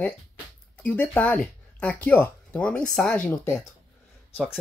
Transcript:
Né? E o detalhe, aqui ó, tem uma mensagem no teto. Só que